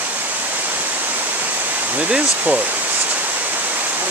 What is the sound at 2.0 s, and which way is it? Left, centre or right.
Speech, right.